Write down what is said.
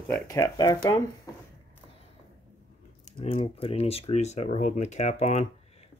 Put that cap back on. And we'll put any screws that were holding the cap on.